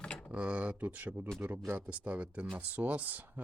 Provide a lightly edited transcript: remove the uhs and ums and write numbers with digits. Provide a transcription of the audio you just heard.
Тут ще буду доробляти, ставити насос.